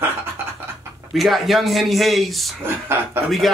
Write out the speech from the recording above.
We got Young Henny Hayes. And we got